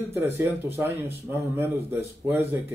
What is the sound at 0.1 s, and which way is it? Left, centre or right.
A man's voice, centre.